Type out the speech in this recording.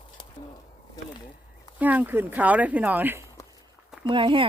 Killable. ย่างขึ้นเขาเลยพี่น้อง เมื่อยแห้ง.